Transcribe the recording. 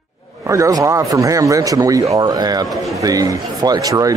All right, guys, live from Hamvention, we are at the Flex Radio.